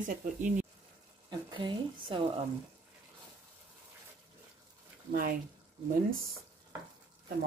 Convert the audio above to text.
That were in. Okay, so my mince.